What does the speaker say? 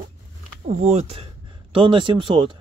Вот. Тонна 700.